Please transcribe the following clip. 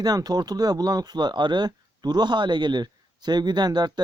Sevgiden tortulu ve bulanık sular arı, duru hale gelir. Sevgiden dertler.